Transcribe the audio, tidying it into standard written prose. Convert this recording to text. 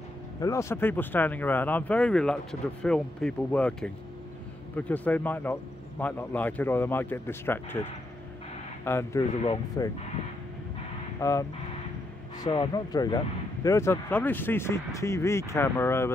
There are lots of people standing around. I'm very reluctant to film people working because they might not like it, or they might get distracted and do the wrong thing. So I'm not doing that. There is a lovely CCTV camera over